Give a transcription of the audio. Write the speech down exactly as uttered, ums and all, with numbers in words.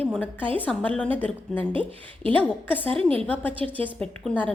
మునక్కాయ సమ్మర్లోనే దొరుకుతుందండి. ఇలా ఒక్కసారి నిల్వ పచ్చడి చేసి పెట్టుకున్నారు.